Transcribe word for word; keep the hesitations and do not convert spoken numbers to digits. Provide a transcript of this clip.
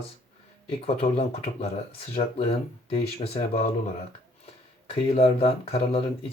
Ekvatordan kutuplara sıcaklığın değişmesine bağlı olarak kıyılardan karaların.